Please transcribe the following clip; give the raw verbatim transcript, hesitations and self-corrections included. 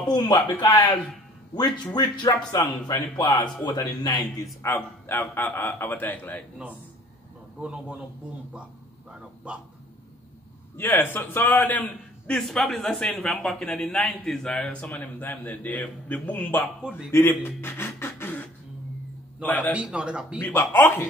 Boom bap, because which which rap song from the past out of the nineties have have, have, have a title like this? No, no, don't know about no boom bap or no bap. Yeah, so so all them, this probably is a saying from back in the nineties or some of them time that they the boom bap. Could be. They, they, like that. No, that beat, no, that's a beat. Beat bap. Okay.